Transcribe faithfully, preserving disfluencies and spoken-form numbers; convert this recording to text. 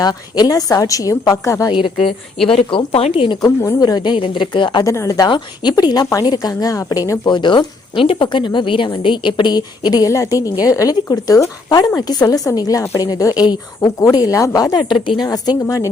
எல்லா சாட்சியும் பக்காவா இருக்கு. இவருக்கும் பாண்டியனுக்கும் முன் விரோதம் இருந்திருக்கு, அதனாலதான் இப்படி எல்லாம் பண்ணிருக்காங்க அப்படின்னு போதும். இந்த பக்கம் நம்ம வீரா வந்து எப்படி இது எல்லாத்தையும் நீங்க எழுதி கொடுத்து பாடமாக்கி சொல்ல சொன்னீங்களா அப்படின்னது, ஏய் உன் கூட எல்லாம் வாதாட்டுறதீனா அசிங்கமா.